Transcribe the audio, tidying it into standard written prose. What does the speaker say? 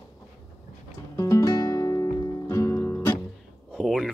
Hun.